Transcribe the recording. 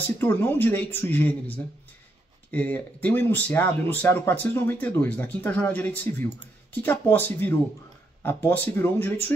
Se tornou um direito sui generis, né? Tem um enunciado, enunciado 492, da Quinta Jornada de Direito Civil. O que que a posse virou? A posse virou um direito sui